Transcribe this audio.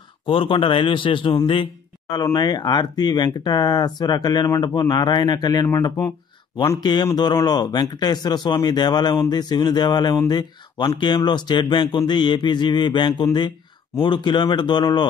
Korukonda railway station ఉంది. ఉన్నాయి. ఆర్తి వెంకటేశ్వర కళ్యాణ మండపం, నారాయణ కళ్యాణ మండపం. 1 km దూరంలో వెంకటేశ్వర స్వామి దేవాలయం ఉంది, శివుని దేవాలయం ఉంది. 1 kmలో స్టేట్ బ్యాంక్ ఉంది, ఏపీజీవీ బ్యాంక్ ఉంది. 3 కిలోమీటర్ దూరంలో.